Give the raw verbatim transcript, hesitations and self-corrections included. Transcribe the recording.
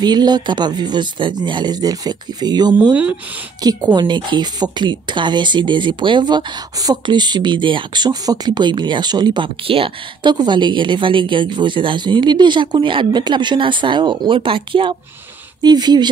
Vil kapab viv Ozetazini alèz dè l fèk rive. Yon moun ki konnen ke fòk li travèse des épreuves, fòk li sibi des actions, fòk li pran imilyasyon, li pap care. Tankou Valérie, lè Valérie rive Ozetazini, li deja konnen admèt l ap jwenn a sa yo, ou wè l pa care. Li viv.